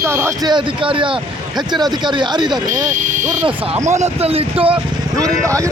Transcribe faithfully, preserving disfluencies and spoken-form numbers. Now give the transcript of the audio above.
ರಾಷ್ಟ್ರೀಯ ಅಧಿಕಾರಿಯ ಹೆಚ್ಚಿನ ಅಧಿಕಾರಿ ಯಾರಿದ್ದಾರೆ, ಇವ್ರನ್ನ ಅಮಾನತಲ್ಲಿಟ್ಟು ಇವರಿಂದ.